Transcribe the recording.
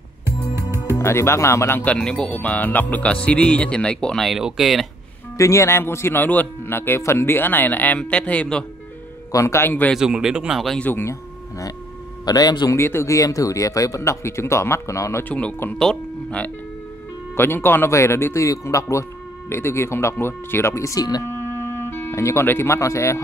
Đấy, thì bác nào mà đang cần cái bộ mà đọc được cả CD nhé thì lấy bộ này là ok này. Tuy nhiên em cũng xin nói luôn là cái phần đĩa này là em test thêm thôi. Còn các anh về dùng được đến lúc nào các anh dùng nhé. Đấy. Ở đây em dùng đĩa tự ghi em thử thì thấy vẫn đọc thì chứng tỏ mắt của nó nói chung là còn tốt. Đấy. Có những con nó về là đĩa tự ghi không đọc luôn, đĩa tự ghi không đọc luôn, chỉ đọc đĩa xịn thôi. Đấy, những con đấy thì mắt nó sẽ.